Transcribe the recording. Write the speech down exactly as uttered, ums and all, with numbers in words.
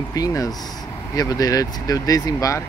Campinas, via Bandeirantes, que deu desembarque.